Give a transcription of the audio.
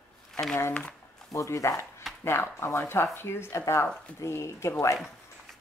And then we'll do that. Now, I want to talk to you about the giveaway.